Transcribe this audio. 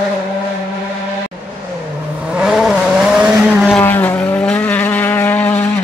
(no speech)